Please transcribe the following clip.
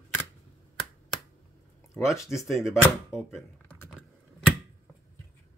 Watch this thing, the bottom open.